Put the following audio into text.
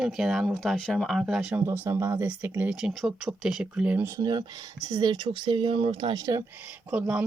Ülkeden ruhtaşlarıma, arkadaşlarıma, dostlarıma bana destekleri için çok çok teşekkürlerimi sunuyorum. Sizleri çok seviyorum ruhtaşlarım. Kodlandı.